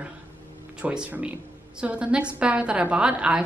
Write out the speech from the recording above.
choice for me. So the next bag that I bought, I